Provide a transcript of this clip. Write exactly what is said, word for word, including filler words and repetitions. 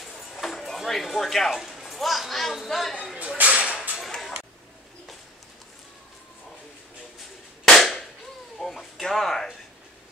I'm ready to work out. What? I'm done working out. Oh my god.